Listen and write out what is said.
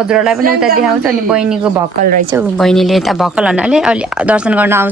हजुरहरूलाई पनि उता देखाउँछ। अनि बहिनीको भक्कल रहेछ, बहिनीले यता भक्कल भन्नाले अलि दर्शन गर्न आउँछ।